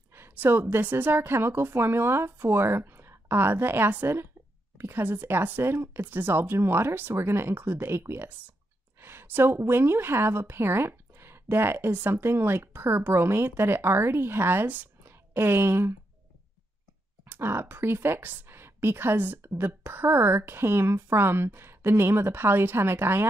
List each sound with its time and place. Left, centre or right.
0.1 s a sound: right
0.4 s a woman's voice: right
17.3 s a woman's voice: right